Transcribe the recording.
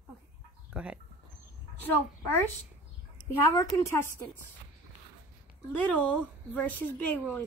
Okay. Go ahead. So first, we have our contestants. Little versus Big Roly.